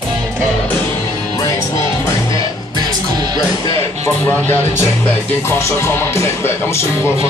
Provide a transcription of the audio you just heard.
Range Rover, crank that. Benz cool, crank that. Fuck around, got a check back. Then call, call my connect back. I'ma show you motherfuckers.